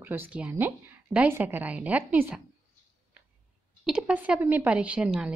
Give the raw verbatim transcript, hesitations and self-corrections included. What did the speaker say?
Sucrose කියන්නේ ඩයිසැකරයිඩයක් නිසා. ඊට පස්සේ අපි මේ පරීක්ෂණ.